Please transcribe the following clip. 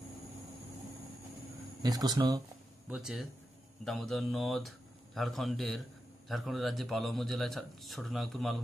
Next প্রশ্ন বলছে দামোদর নদ ঝাড়খণ্ডের রাজ্যে পালামৌ জেলায় ছোটনাগপুর মালভূমি।